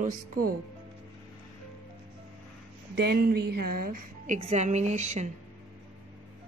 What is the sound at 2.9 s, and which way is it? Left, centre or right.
A woman's voice, right.